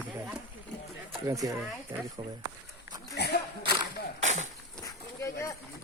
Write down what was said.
เรื่องเสียเลยเดี๋ยวเข้าไป กินเยอะๆ